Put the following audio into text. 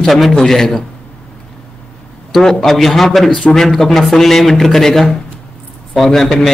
Submit हो जाएगा। तो अब यहाँ पर स्टूडेंट अपना full name enter करेगा। फॉर एग्जांपल मैं